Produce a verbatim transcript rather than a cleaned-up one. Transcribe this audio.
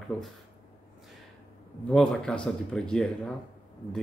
Nuova casa di preghiera.